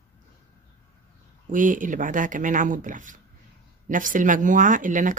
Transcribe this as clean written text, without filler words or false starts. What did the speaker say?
واللي بعدها كمان عمود بلفة. نفس المجموعة اللي أنا.